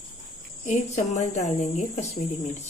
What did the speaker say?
1 चम्मच डालेंगे कश्मीरी मिर्च।